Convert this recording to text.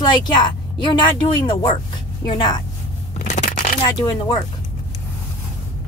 Like, yeah, you're not doing the work. You're not. You're not doing the work.